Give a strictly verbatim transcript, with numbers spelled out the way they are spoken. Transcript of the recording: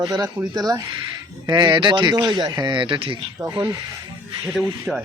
বারোতলা কুড়িতলা হ্যাঁ, এটা ঠিক। বন্ধ হয়ে যায়। হ্যাঁ, এটা ঠিক। তখন হেঁটে উঠতে হয়।